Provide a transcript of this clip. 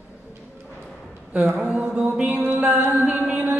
أعوذ بالله من.